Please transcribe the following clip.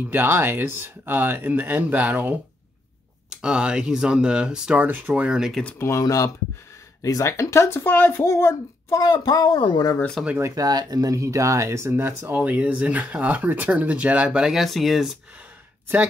Dies in the end battle. He's on the Star Destroyer and it gets blown up. And he's like, intensify forward firepower or whatever, something like that. And then he dies. And that's all he is in Return of the Jedi. But I guess he is